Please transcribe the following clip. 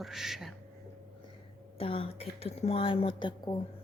Порше. Так, і тут маємо таку.